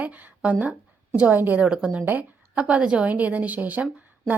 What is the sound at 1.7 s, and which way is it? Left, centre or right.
Speech, centre.